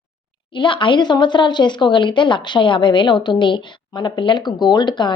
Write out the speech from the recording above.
ఇలా 5 సంవత్సరాలు చేసుకోగలిగితే 1,50,000 అవుతుంది. మన పిల్లలకు గోల్డ్ కానీ.